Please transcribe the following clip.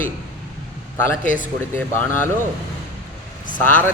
తలకేసి కొడితే బాణాలు.